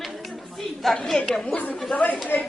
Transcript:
Так, Петя, музыку давай.